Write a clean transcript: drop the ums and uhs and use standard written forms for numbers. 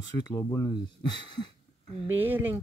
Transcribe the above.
Светло больно здесь. Беленький.